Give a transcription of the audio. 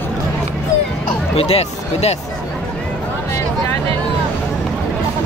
Kujdes, kujdes.